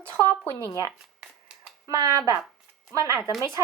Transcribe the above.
ชอบคุณอย่างเงี้ย มาแบบมันอาจจะไม่ใช่